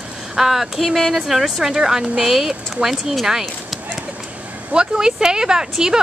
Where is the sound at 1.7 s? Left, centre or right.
Centre.